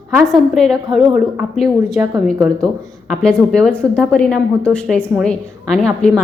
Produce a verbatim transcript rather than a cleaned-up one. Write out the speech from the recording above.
हा संप्रेरक हळूहळू आपली ऊर्जा कमी करतो, आपल्या झोपेवर सुद्धा परिणाम होतो स्ट्रेसमुळे आणि आपली.